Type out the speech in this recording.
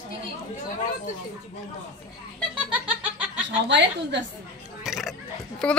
সবাই তুলতেছে।